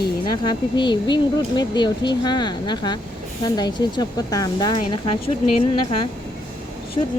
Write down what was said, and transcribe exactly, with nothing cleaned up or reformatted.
นะคะพี่ๆวิ่งรูดเม็ดเดียวที่ ห้า นะคะ ท่านใดชื่นชอบก็ตามได้นะคะ ชุดเน้นนะคะ ชุด